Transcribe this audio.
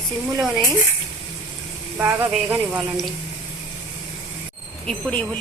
సిమ్ములోనే బాగా వేగనివ్వాలండి. ఇప్పుడు ఈ